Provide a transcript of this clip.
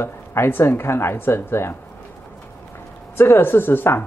癌症看癌症这样。这个事实上。